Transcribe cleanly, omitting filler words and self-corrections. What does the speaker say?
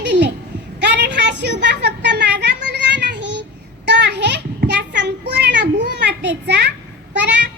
दिले, कारण हा शिवबा फक्त माझा मुलगा नाही, तो आहे या संपूर्ण भूमातेचा.